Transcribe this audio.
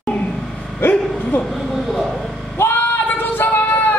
哎，哇，这中上来！